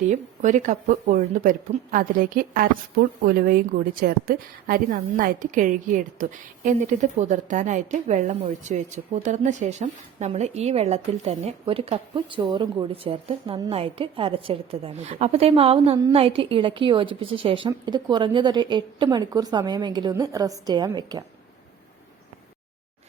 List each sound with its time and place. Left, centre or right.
0.1 s a woman's voice: right